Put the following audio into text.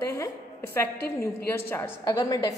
हैं effective nuclear charge. अगर मैं